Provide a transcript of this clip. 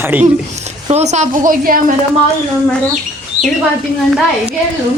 ரோசாப்பூ, கொய்யா மரம், மாதுளை மரம். இது பார்த்தீங்கன்னா.